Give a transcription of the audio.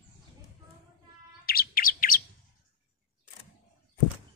(no speech)